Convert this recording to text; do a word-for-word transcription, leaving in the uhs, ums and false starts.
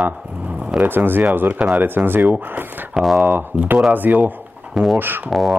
Recenzia, vzorka na recenziu. Dorazil nôž.